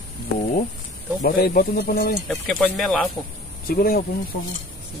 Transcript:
Vou. Então, bota aí, bota na panela aí. É porque pode melar, pô. Segura aí, por favor.